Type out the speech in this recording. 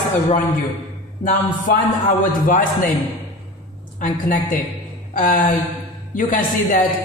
Around you. Now find our device name and connect it. You can see that.